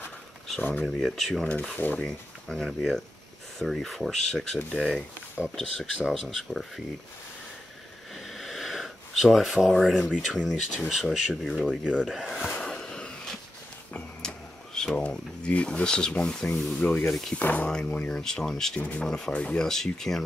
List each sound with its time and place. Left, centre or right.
0.6 s speech: left
0.9 s speech: centre
1.8 s speech: left
2.0 s speech: centre
8.1 s sniff: centre
10.1 s speech: centre
12.6 s a sound: centre
14.2 s speech: centre; by 17.6 s left
17.6 s speech: centre
18.8 s speech: left
19.0 s speech: centre